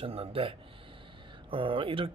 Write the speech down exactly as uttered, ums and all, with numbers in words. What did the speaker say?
셨는데 어, 이렇게.